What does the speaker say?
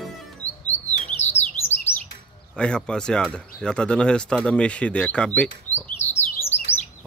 Aí, rapaziada, já tá dando resultado a mexida aí. Acabei.